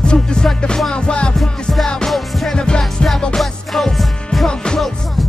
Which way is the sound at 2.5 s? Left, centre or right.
Left.